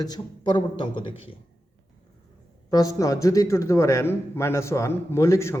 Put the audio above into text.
পরবর্তী অঙ্ক দেখি। প্রশ্ন, যদি 2 to the power n minus 1 মৌলিক সংখ্যা।